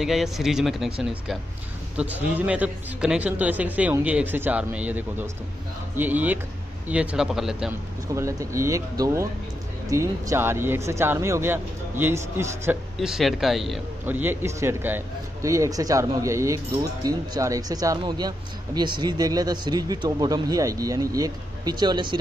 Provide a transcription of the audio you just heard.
ये सीरीज में कनेक्शन है इसका। तो सीरीज में तो कनेक्शन तो ऐसे कैसे होंगे 1 से 4 में। ये देखो दोस्तों, ये एक, ये छड़ा पकड़ लेते हैं हम, इसको पकड़ लेते हैं 1 2 3 4, ये 1 से 4 में ही हो गया। ये इस शेड का है ये, और ये इस शेड का है, तो ये 1 से 4 में हो गया, 1 2 3 4, 1 से 4 में हो गया। अब ये सीरीज देख लेते हैं, सीरीज भी टॉप बॉटम ही आएगी, यानी एक पीछे वाले सिरे।